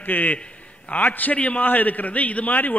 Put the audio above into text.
ஆச்சரியமாக இருக்கிறது. இது மாதிரி.